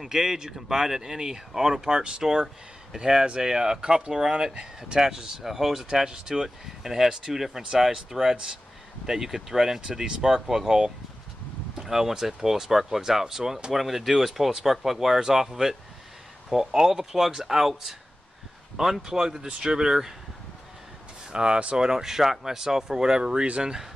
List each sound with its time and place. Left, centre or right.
0.0 s speech: centre
11.7 s speech: centre
13.7 s speech: centre
15.1 s speech: centre
19.0 s speech: centre
21.3 s speech: right